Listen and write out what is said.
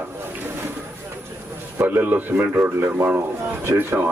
పల్లెల్లో సిమెంట్ రోడ్ల నిర్మాణం చేశాం.